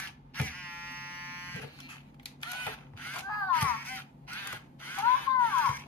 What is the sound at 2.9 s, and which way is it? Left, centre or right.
Quack, centre.